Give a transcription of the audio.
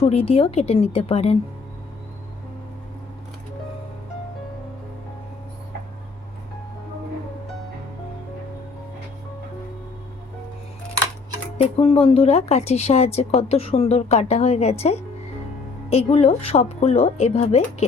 ছুরি দিয়েও কেটে নিতে পারেন। দেখুন বন্ধুরা, কাঁচির সাহায্যে কত সুন্দর কাটা হয়ে গেছে। এগুলো সবগুলো এভাবে।